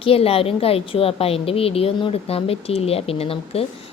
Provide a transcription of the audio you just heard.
എല്ലാവരും കഴിച്ചു. അപ്പോൾ അതിന്റെ വീഡിയോ ഒന്നും എടുക്കാൻ പറ്റിയില്ല. പിന്നെ നമുക്ക്